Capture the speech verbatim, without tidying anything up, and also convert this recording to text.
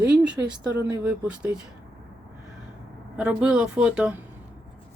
З іншої сторони випустить. Робила фото.